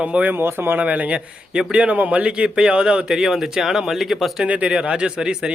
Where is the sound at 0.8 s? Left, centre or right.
Right.